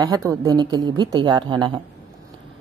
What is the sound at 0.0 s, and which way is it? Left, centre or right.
Speech, centre.